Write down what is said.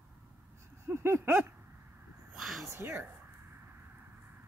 Wow. He's here.